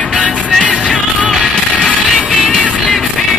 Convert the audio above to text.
Runs the show. Sleeping is sleeping.